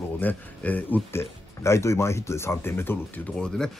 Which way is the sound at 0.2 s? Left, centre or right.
Left.